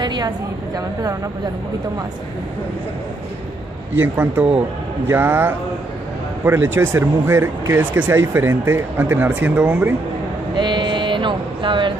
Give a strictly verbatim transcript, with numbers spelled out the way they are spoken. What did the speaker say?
Serias y pues ya me empezaron a apoyar un poquito más. Y en cuanto ya por el hecho de ser mujer, ¿crees que sea diferente a entrenar siendo hombre? Eh, no, la verdad.